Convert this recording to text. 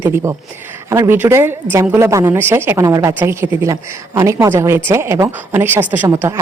দিব। আমার বিটরুটের জ্যামগুলো বানানো শেষ, এখন আমার বাচ্চাকে খেতে দিলাম। অনেক মজা হয়েছে এবং অনেক স্বাস্থ্যসম্মত।